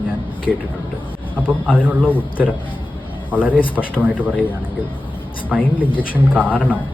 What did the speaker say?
ഞാൻ കേട്ടിട്ടുണ്ട്. അപ്പം അതിനുള്ള ഉത്തരം വളരെ സ്പഷ്ടമായിട്ട് പറയുകയാണെങ്കിൽ, സ്പൈനൽ ഇഞ്ചക്ഷൻ കാരണം.